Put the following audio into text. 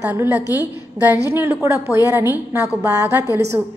తల్లులకి గంజినీళ్లు కూడా పోయారని నాకు బాగా తెలుసు.